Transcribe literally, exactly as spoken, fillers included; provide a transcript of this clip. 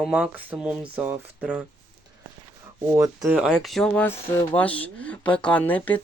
Максимум завтра. От, е, а якщо у вас е, ваш П К не.